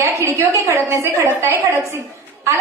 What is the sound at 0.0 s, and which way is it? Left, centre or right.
A woman's voice, right.